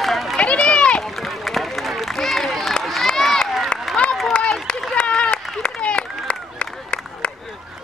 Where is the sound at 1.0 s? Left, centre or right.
Centre.